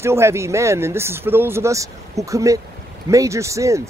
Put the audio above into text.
Still have Eemaan, and this is for those of us who commit major sins.